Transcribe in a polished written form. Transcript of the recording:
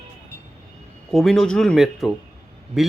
Kabi Nazrul metro.